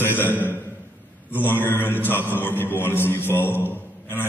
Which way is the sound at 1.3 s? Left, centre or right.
Left.